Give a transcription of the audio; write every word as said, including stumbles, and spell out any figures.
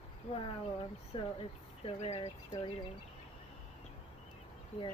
Wow, I'm so, it's still there, it's still eating. Yeah.